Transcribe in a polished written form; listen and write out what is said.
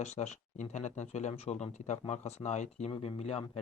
Arkadaşlar, internetten söylemiş olduğum Titak markasına ait 20.000 mAh.